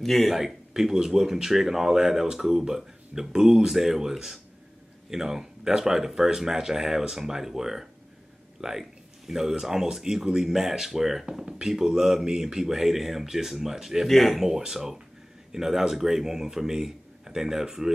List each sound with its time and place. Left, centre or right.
0.0 s speech: centre
0.4 s speech: centre
11.2 s speech: right
14.0 s speech: centre
14.4 s speech: centre